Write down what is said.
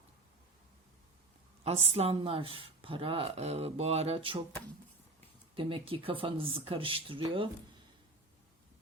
Aslanlar, para bu ara çok demek ki kafanızı karıştırıyor.